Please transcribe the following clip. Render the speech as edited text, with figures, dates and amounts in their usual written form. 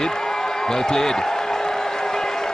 Well played.